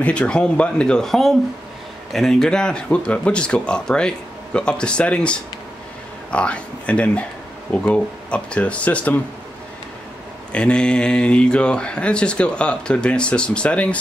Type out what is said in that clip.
Hit your home button to go home, and then go down. Whoop, we'll just go up, right? Go up to settings, and then we'll go up to system, and then you go, let's just go up to advanced system settings.